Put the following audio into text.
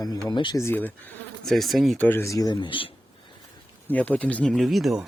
Там його миші з'їли. Цей синій теж з'їли миші. Я потім знімлю відео.